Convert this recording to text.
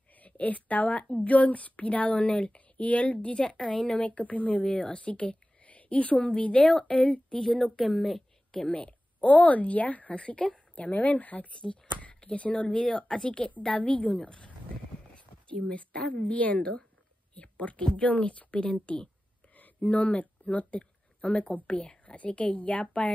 Estaba yo inspirado en él. Y él dice: "Ay, no me copies mi video". Así que hizo un video él diciendo que me odia. Así que ya me ven así, aquí haciendo el video. Así que David Junior, si me estás viendo, es porque yo me inspiré en ti. No me copié. Así que ya para.